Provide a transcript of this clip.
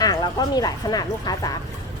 อ่างเราก็มีหลายขนาดลูกค้าจ๋า